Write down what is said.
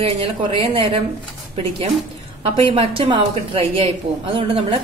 കഴിഞ്ഞാൽ കുറേ നേരം പിടിക്കും. അപ്പൊ ഈ മറ്റു മാവൊക്കെ ഡ്രൈ ആയി പോകും. അതുകൊണ്ട് നമ്മൾ